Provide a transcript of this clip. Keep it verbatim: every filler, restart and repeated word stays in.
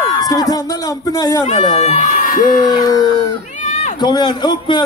Ska vi tända lamporna igen eller? Yeah. Kom igen, upp med.